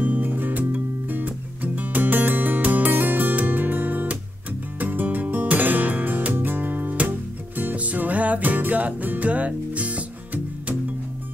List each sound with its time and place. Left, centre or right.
0.0 s music: right